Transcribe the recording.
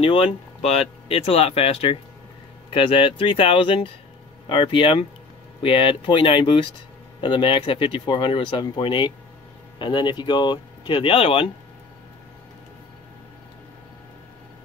New one, but it's a lot faster because at 3,000 RPM we had 0.9 boost, and the max at 5,400 was 7.8. And then if you go to the other one,